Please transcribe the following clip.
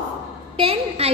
10.